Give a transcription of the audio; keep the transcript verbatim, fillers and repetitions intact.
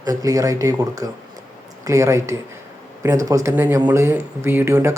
Clear ആയിട്ട് കൊടുക്കുക, clear ആയിട്ട്. പിന്നെ അതുപോലെ തന്നെ നമ്മൾ വീഡിയോന്റെ.